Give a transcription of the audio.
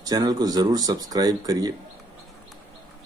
Channel को ज़रूर subscribe करिए।